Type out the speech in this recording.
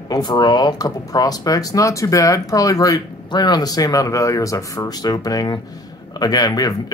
Overall, a couple prospects, not too bad. Probably right around the same amount of value as our first opening. Again, we have.